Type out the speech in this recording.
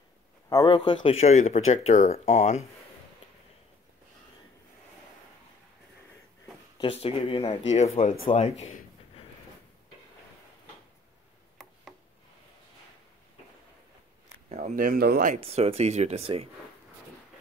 I'll real quickly show you the projector on, just to give you an idea of what it's like. I'll dim the lights so it's easier to see.